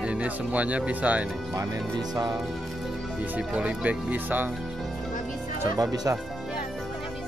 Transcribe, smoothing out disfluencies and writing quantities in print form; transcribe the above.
Ini semuanya bisa ini, panen bisa, isi polybag bisa, serba bisa.